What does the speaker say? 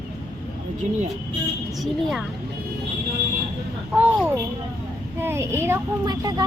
জিনিয়া। জিনিয়া। ও হ্যাঁ, এরকম একটা গাছ।